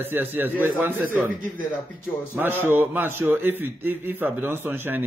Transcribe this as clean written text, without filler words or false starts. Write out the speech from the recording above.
Yes. Wait 1 second. Give them a picture. Ma show if I be don sunshine.